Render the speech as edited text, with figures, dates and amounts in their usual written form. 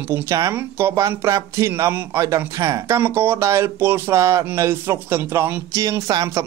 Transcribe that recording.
កំពង់ចាមក៏បានប្រាប់ TNM ឲ្យដឹងថា កម្មករដែលពុលស្រានៅស្រុកស្ទឹងត្រង់ជាង30